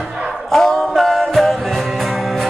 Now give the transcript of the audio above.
All my loving.